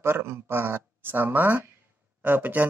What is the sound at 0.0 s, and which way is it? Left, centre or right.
Speech, right.